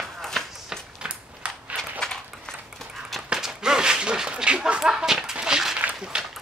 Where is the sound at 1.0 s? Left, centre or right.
Right.